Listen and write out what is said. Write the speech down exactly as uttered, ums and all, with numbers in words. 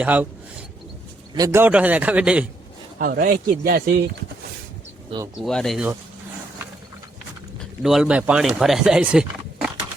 હાવ ને ગૌઠો છે ખબર નહીં, હાવ રહી જ જાય છે. તો કુવારે તો ડોલમાં પાણી ભરાઈ જાય છે.